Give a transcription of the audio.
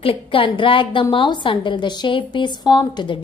Click and drag the mouse until the shape is formed to the